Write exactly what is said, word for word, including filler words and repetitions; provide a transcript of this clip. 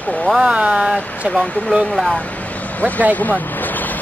Của Sài Gòn Trung Lương là Westgate của mình.